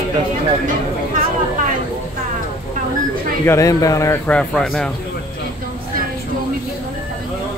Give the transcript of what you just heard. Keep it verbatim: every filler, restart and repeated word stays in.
You got inbound aircraft right now.